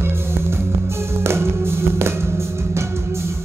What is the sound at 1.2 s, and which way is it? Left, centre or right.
Music, right.